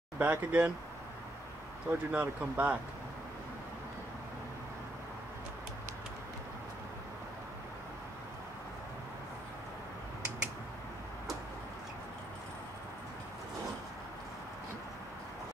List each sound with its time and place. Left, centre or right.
0.2 s speech: right
1.9 s speech: right